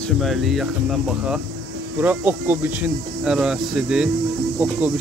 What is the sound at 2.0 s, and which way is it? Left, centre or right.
Speech, centre.